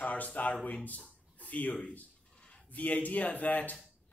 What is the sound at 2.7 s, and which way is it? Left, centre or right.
Speech, left.